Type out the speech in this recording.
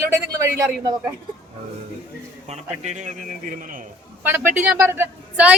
നിങ്ങൾ വഴിയിൽ അറിയുന്നതൊക്കെ. പണപ്പെട്ടിയുടെ കാര്യം എന്തെങ്കിലും തീരുമാനമാവോ? പണപ്പെട്ടി ഞാൻ പറഞ്ഞ. സായി.